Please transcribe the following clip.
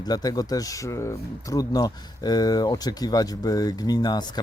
Dlatego też trudno oczekiwać, by gmina